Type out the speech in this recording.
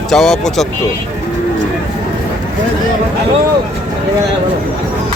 চাওয়া 75।